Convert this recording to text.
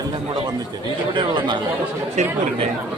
എല്ലാം കൂടെ വന്നിട്ട് ഇതിവിടെയുള്ള നാടാണ്. ചെരുപ്പ്.